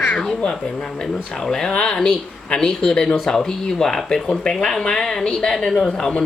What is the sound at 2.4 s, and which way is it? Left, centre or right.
Speech, left.